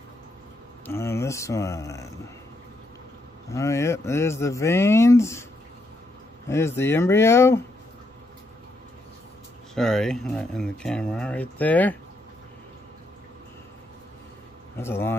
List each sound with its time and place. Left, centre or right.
0.8 s speech: centre
3.5 s speech: centre
6.5 s speech: centre
9.8 s speech: centre
14.8 s speech: centre